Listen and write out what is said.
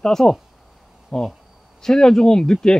따서 최대한 조금 늦게.